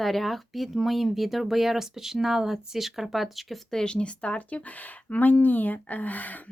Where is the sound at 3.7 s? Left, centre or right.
Centre; by 6.4 s left.